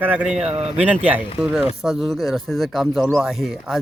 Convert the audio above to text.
सरकारकडे विनंती आहे. तो रस्ता जो रस्त्याचं काम चालू आहे आज.